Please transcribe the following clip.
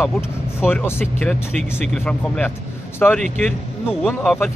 Bort for å sikre trygg sykkelframkommelighet. Så da ryker noen av